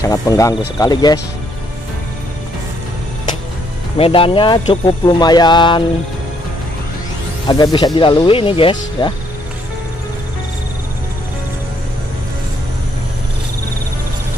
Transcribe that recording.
Sangat mengganggu sekali guys. Medannya cukup lumayan agak bisa dilalui ini guys ya.